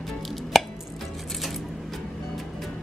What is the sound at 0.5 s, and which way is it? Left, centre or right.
Chopping, centre.